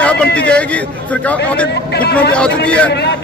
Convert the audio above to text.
आप बनती जाएगी। सरकार आधे घुटनों पे आ चुकी है।